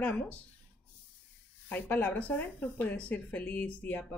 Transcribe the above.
Hay palabras adentro, puede decir feliz día.